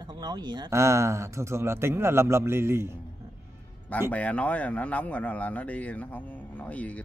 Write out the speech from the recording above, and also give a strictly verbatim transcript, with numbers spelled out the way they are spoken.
Không nói gì hết. À, thường thường là tính là lầm lầm lì lì. Bạn bè nói là nó nóng rồi nó là nó đi, nó không nói gì.